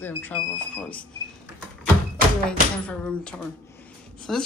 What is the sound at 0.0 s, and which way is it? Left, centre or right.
Speech, centre.